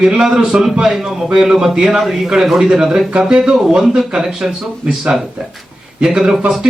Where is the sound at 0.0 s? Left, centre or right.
Centre.